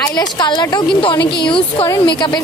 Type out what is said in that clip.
Eyelash কালারটাও কিন্তু অনেকে ইউজ করেন মেকআপের।